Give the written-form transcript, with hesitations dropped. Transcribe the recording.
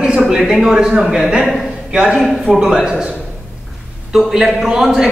Splitting, और इसे हम कहते हैं क्या जी, फोटोलाइसिस। तो इलेक्ट्रॉन्स